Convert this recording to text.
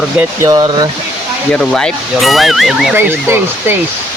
Forget your Your wife. Your wife and your neighbor. Taste, Taste, taste.